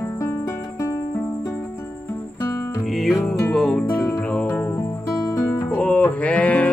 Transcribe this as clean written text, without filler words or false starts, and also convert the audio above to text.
You ought to know, for